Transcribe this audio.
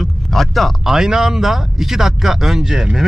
Hatta aynı anda 2 dakika önce Mehmet